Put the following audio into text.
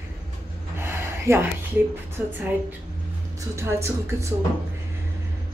Ja, ich lebe zurzeit total zurückgezogen.